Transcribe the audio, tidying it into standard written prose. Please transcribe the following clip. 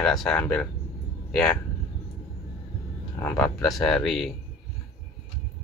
Nggak saya ambil ya, 14 hari.